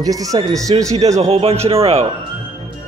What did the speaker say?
Just a second, as soon as he does a whole bunch in a row.